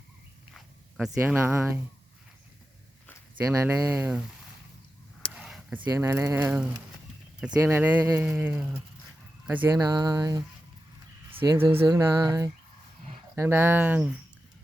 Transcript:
ขอเสียงหน่อย เสียงหน่อยเร็ว ขอเสียงหน่อยเร็ว ขอเสียงหน่อยเร็ว ขอเสียงหน่อย เสียงสูงๆหน่อย ดังๆ